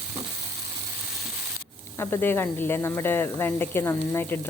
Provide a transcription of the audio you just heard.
അപ്പോൾ ഇതേ കണ്ടില്ലേ, നമ്മുടെ വെണ്ടയ്ക്ക നന്നായിട്ട്.